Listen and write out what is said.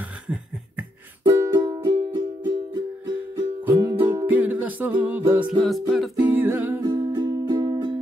Cuando pierdas todas las partidas.